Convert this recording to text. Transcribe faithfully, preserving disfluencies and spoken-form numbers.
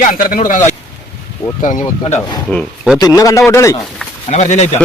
അന്തരത്തിന് കൊടുക്കണം. പോത്തിറങ്ങി പോത്ത്. പോത്ത് ഇന്നെ കണ്ട ഓട്ടുകളെ. അങ്ങനെ പരിചയമില്ല.